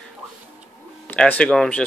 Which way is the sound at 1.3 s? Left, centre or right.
Centre.